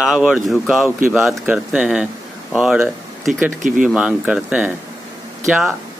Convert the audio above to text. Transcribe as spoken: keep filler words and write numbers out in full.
और झुकाव की बात करते हैं और टिकट की भी मांग करते हैं। क्या?